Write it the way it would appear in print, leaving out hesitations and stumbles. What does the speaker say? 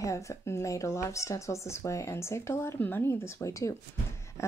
Have made a lot of stencils this way and saved a lot of money this way too.